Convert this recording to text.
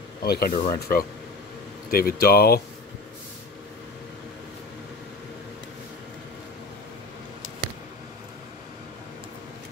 I like Hunter Renfroe. David Dahl.